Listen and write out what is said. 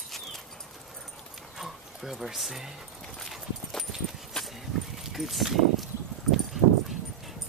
Rubber, sit. Sit. Good sit.